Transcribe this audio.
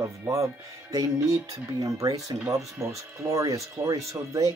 of love. They need to be embracing love's most glorious glory so they